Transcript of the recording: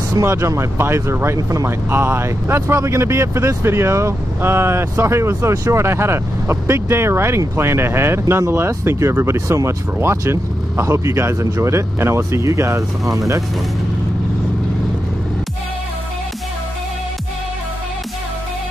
Smudge on my visor right in front of my eye. That's probably gonna be it for this video. Sorry it was so short. I had a big day of riding planned ahead. Nonetheless, thank you everybody so much for watching. I hope you guys enjoyed it, and I will see you guys on the next one.